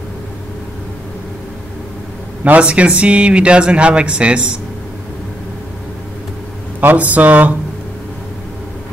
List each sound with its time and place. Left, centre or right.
2.4 s speech: right
6.8 s speech: right